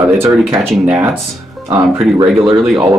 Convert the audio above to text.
It's already catching gnats pretty regularly. All